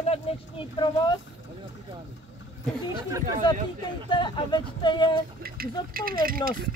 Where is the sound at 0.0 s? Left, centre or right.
Left.